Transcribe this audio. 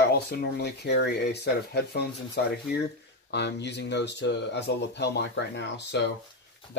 I also normally carry a set of headphones inside of here. I'm using those as a lapel mic right now, so